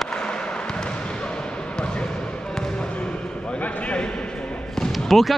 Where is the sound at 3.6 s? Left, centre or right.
Left.